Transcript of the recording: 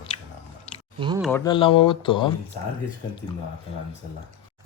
ಒಟ್ನಲ್ಲಿ ನಾವು ಅವತ್ತು ಸಾರಿಗೆ ಹೆಚ್ಕೊಂಡು ತಿನ್ನು, ಆ ಥರ ಅನ್ಸಲ್ಲ.